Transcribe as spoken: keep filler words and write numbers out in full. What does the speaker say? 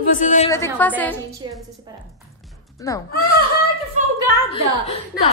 Você também vai ter que fazer. Não, Daí a gente e eu se separar. Não. Ah, que folgada! Não.